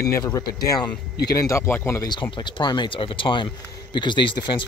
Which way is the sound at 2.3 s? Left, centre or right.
Left.